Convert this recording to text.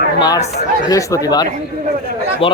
March বৃহস্পতিবার।